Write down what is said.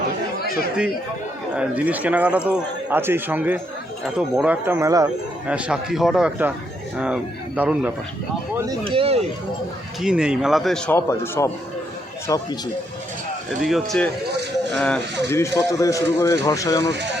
সত্যি জিনিস কেনাকাটা তো আছেই, সঙ্গে এত বড় একটা মেলার সাক্ষী হওয়াটাও একটা দারুণ ব্যাপার। কি নেই মেলাতে, সব আছে, সব কিছু। এদিকে হচ্ছে জিনিসপত্র থেকে শুরু করে ঘর সাজানোর।